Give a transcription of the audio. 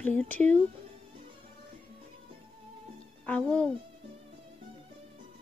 BlueTube. I will.